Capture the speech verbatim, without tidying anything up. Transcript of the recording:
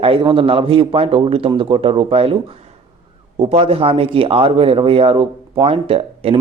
ఐదు వందల నలభై పాయింట్ ఒకటి తొమ్మిది కోట్ల రూపాయలు, ఉపాధి హామీకి ఆరు వేల ఇరవై ఆరు పాయింట్ ఎనిమిది.